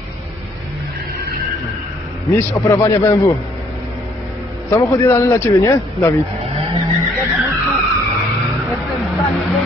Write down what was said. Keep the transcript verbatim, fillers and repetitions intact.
Mistrz operowania B M W. Samochód idealny dla ciebie, nie, Dawid? Ja po prostu jestem w stanie.